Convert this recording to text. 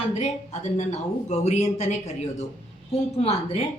ಅಂದರೆ ಅದನ್ನು ನಾವು ಗೌರಿ ಅಂತಲೇ ಕರೆಯೋದು. ಕುಂಕುಮ ಅಂದರೆ.